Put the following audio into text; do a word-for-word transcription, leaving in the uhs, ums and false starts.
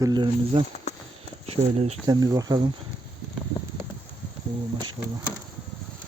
Köllerimizden şöyle üstten bir bakalım. Oo, maşallah.